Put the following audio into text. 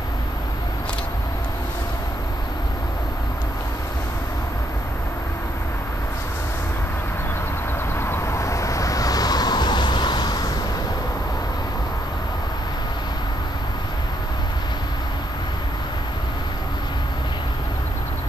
(no speech)